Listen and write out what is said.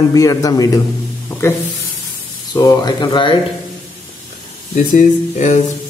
B at the middle. Okay, so I can write this is as.